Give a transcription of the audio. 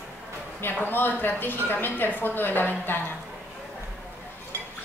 Me acomodo estratégicamente al fondo de la ventana.